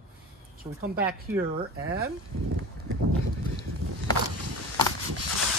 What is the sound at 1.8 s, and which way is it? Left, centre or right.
Speech, right.